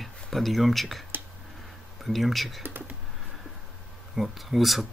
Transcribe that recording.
Подъемчик. Подъемчик. Вот, высота.